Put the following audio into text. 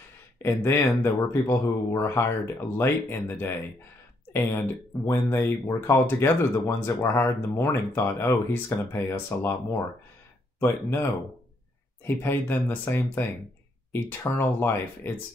And then there were people who were hired late in the day. And when they were called together, the ones that were hired in the morning thought, oh, he's going to pay us a lot more. But no, he paid them the same thing, eternal life. It's